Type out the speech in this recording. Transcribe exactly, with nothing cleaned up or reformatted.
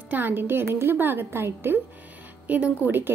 സ്റ്റാൻഡിന്റെ ഏതെങ്കിലും ഭാഗത്തായിട്ട് ഇതും കൂടി.